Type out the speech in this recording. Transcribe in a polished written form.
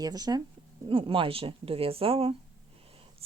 Вже, ну, майже дов'язала.